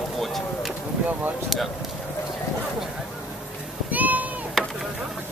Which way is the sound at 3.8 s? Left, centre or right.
Right.